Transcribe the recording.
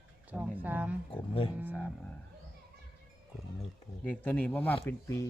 23 กลมเลย สาม กลมเลยปู เลขตัวนี้บ่มาเป็นปี